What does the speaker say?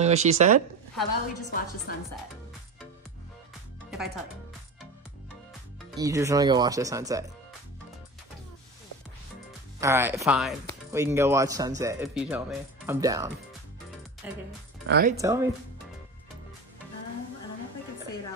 What she said? How about we just watch the sunset? If I tell you. You just want to go watch the sunset. All right, fine. We can go watch sunset if you tell me. I'm down. Okay. All right, tell me. I don't know if I could say it out.